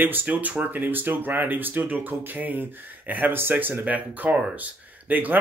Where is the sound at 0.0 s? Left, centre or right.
Right.